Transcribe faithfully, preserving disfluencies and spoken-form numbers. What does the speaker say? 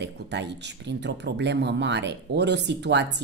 Trecut aici, printr-o problemă mare, ori o situație.